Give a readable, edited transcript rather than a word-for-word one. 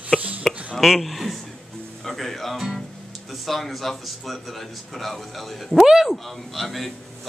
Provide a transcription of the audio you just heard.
Let's see. Okay, the song is off a split that I just put out with Elliot. Woo! I made